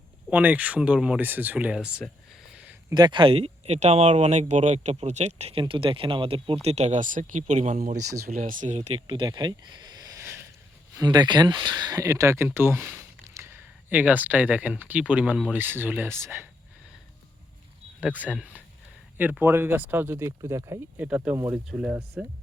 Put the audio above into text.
অনেক সুন্দর মরিচে ঝুলে আছে। দেখাই, এটা আমার অনেক বড় একটা প্রজেক্ট, কিন্তু দেখেন আমাদের প্রতিটা গাছে কি পরিমাণ মরিচে ঝুলে আছে, যদি একটু দেখাই। দেখেন এটা কিন্তু এই গাছটাই দেখেন কি পরিমাণ মরিচ ঝুলে আছে, দেখছেন। এর পরের গাছটাও যদি একটু দেখাই, এটাতেও মরিচ ঝুলে আছে।